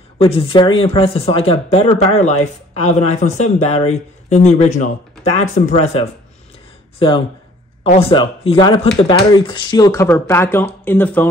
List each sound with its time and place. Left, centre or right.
0.2 s speech: left
7.8 s speech: left